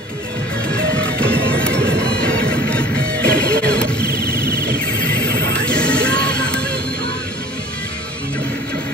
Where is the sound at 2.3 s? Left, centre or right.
Right.